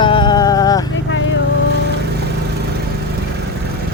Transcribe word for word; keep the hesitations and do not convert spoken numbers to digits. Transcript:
집에 가요.